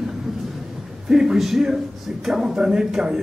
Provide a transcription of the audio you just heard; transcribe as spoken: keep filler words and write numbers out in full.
Philippe Richir, c'est quarante années de carrière.